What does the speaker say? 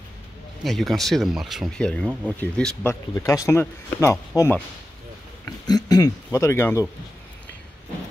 Yeah, you can see the marks from here, you know. Okay, this back to the customer. Now, Omar, what are you gonna do?